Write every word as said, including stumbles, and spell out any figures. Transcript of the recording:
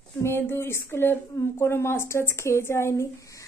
মেয়ে দু স্কুলে কোনো মাছ টাছ খেয়ে যায়নি।